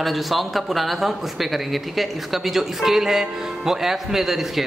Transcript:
जो सॉन्ग था पुराना सॉन्ग उस पर करेंगे, ठीक है। इसका भी जो स्केल है वो F major scale.